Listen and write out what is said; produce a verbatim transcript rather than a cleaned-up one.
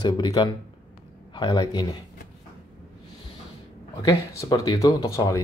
Saya berikan highlight ini. Oke, seperti itu untuk soal ini.